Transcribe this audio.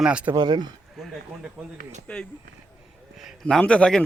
আসতে পারেন, নামতে থাকেন।